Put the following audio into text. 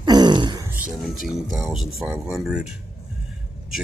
17,500.